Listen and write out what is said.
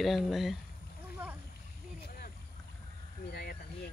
Mira, ella también.